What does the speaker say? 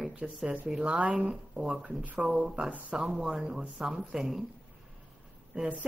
It just says relying or controlled by someone or something. And the